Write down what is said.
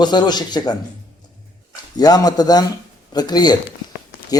व सर्व शिक्षकांनी या मतदान प्रक्रियेत.